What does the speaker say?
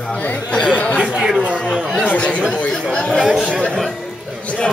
Dit keer door.